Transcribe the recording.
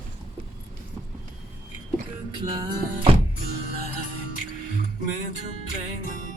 ก็คล้ายกันเลย เหมือนทุกเพลงมัน